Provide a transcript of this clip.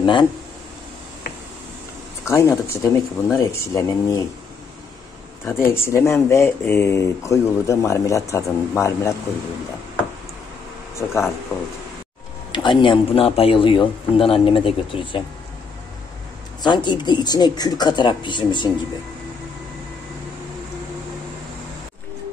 Ben kaynadıkça demek ki bunlar ekşilemenli. Tadı eksilemen ve koyulu da marmelat tadın, marmelat koyuluğunda. Çok harika oldu. Annem buna bayılıyor. Bundan anneme de götüreceğim. Sanki bir de içine kül katarak pişirmişin gibi.